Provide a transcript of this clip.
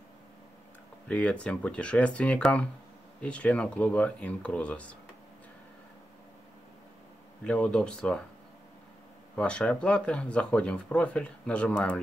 Привет всем путешественникам и членам клуба InCruises. Для удобства вашей оплаты заходим в профиль, нажимаем.